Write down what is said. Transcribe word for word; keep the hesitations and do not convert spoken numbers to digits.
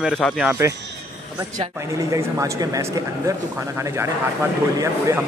मेरे साथ यहाँ पे। फाइनली गाइस हम आ चुके हैं मैस के अंदर, तो खाना खाने जा रहे हैं। हाथ वाथ धो लिया पूरे हम।